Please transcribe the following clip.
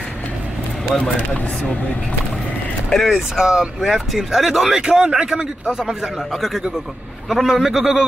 Well, my head is so big. Anyways, we have teams. Ali, don't make run. بعدين coming. Oh, صح ما في زحمة. Okay, go, go, go. No problem. Go, go, go.